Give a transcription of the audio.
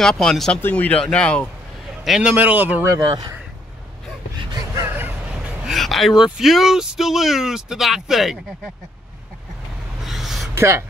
Up on something we don't know in the middle of a river. I refuse to lose to that thing. Okay.